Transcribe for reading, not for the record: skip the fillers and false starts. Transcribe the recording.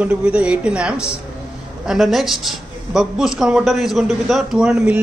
Going to be the 18 amps, and the next buck boost converter is going to be the 200